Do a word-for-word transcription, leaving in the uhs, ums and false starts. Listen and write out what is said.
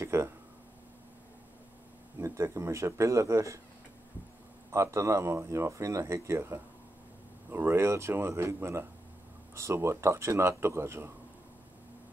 Nitekimishapillakash atanama yamafina hikiaka. Rail chuma higmena suba takchinattukacho.